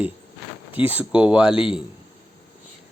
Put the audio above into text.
తీసుకోవాలి.